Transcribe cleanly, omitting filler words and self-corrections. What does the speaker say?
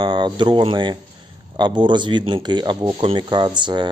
Дрони або розвідники, або камікадзе.